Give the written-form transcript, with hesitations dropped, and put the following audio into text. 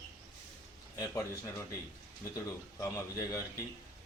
ఏర్పాటు చేసినటువంటి మిత్రుడు రామ విజయ్ గారికి,